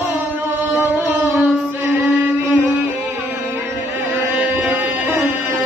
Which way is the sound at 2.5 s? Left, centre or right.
Right.